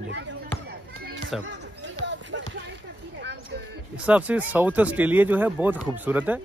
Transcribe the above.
सब इस हिसाब से साउथ ऑस्ट्रेलिया जो है बहुत खूबसूरत है।